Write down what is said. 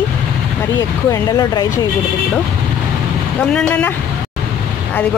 మరి ఎక్కువ ఎండలో డ్రై చేయకూడదు. ఇప్పుడు గమనుండన్నా అది.